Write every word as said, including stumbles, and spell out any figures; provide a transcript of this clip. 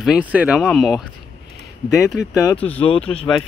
Vencerão a morte. Dentre tantos outros vai